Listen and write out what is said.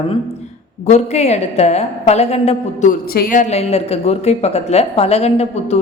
கொற்கை அடுத்த பலகண்டபுத்தூர், செய்யார் லைனில் இருக்க கொற்கை பக்கத்தில் பலகண்டபுத்தூர்.